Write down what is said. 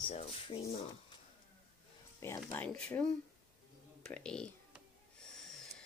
So, three more. We have Vineshroom, pretty.